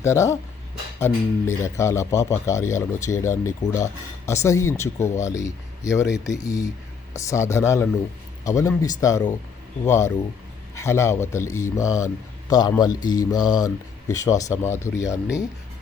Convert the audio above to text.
ఇతర అన్ని రకాల పాప కార్యాలను చేయడాన్ని కూడా అసహ్యించుకోవాలి. ఎవరైతే ఈ సాధనాలను అవలంబిస్తారో వారు హలావతల్ ఈమాన్, తామల్ ఈమాన్, విశ్వాస మాధుర్యాన్ని.